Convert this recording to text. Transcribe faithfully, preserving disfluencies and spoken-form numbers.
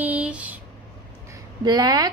Black.